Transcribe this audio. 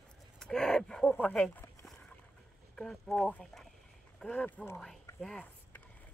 Good boy. Good boy. Good boy. Yes.